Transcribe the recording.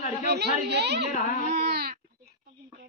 लड़का उठा रही है, पिए रहा है। हाँ।